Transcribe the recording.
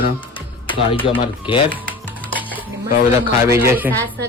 તો આવી જાઓ અમારે ઘેર. તો આ બધા ખાવા બેસી જશે.